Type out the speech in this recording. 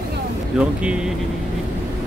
여기.